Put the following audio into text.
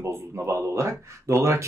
Bozulduğuna bağlı olarak. Doğal olarak.